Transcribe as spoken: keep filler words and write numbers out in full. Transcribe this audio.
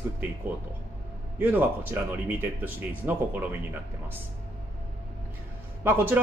作っていこうというのがこちらのリミテッドシリーズの試みになってます。まあ、こちら。